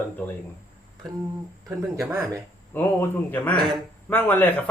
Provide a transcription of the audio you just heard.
ตัวเลข เพิ่นเพิ่งจะมาแหม โอ้ เพิ่งจะมา แม่น มาวันแรกก็